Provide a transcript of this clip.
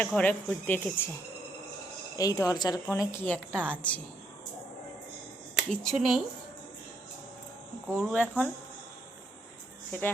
ঘরে খুঁজ দেখেছে, এই দরজার কোণে কি একটা আছে, কিচ্ছু নেই। গরু এখন সেটা।